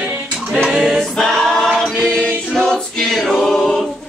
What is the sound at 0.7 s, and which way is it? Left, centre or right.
Choir, centre.